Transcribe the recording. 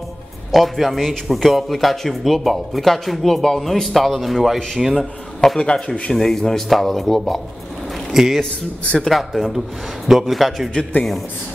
Obviamente, porque é o aplicativo global. O aplicativo global não instala na MIUI China, o aplicativo chinês não instala na global. Isso se tratando do aplicativo de temas.